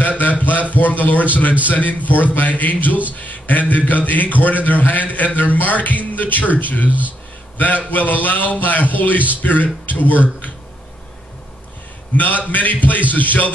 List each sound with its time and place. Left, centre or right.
0.2 s a sound: left
1.7 s a man's voice: left
6.9 s speech: right
7.5 s a man's voice: left
12.2 s a man's voice: left